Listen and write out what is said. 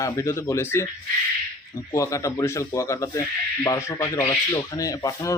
ভিডিওতে বলেছি কুয়াকাটা, বরিশাল কুয়াকাটাতে 1200 পাখির অর্ডার ছিল। ওখানে পাঠানোর।